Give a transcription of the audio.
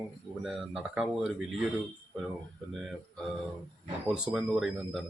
പിന്നെ നടക്കാൻ പോകുന്ന ഒരു വലിയൊരു പിന്നെ മഹോത്സവം എന്ന് പറയുന്നത് എന്താണ്?